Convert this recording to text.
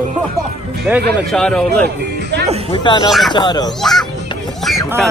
There's a Machado. Look, we found a Machado. We found